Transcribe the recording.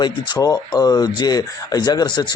પૈકી 6 જે ઇજાગ્રસ્ત છે.